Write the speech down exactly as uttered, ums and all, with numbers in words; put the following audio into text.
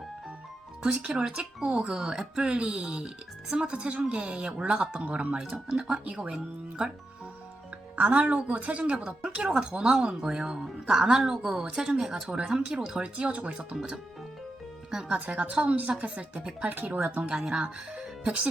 구십 킬로그램를 찍고 그 애플리 스마트 체중계에 올라갔던 거란 말이죠. 근데 어? 이거 웬걸? 아날로그 체중계보다 삼 킬로그램가 더 나오는 거예요. 그러니까 아날로그 체중계가 저를 삼 킬로그램 덜 찌워주고 있었던 거죠. 그러니까 제가 처음 시작했을 때 백팔 킬로그램였던 게 아니라 백십.